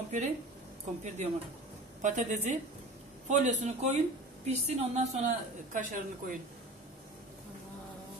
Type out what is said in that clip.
Kumpiri, kumpir diyorum. Patatesi, folyosunu koyun, pişsin, ondan sonra kaşarını koyun. Tamam.